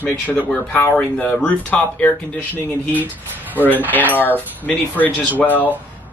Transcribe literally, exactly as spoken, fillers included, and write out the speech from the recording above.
Make sure that we're powering the rooftop air conditioning and heat. We're in, and our mini fridge as well.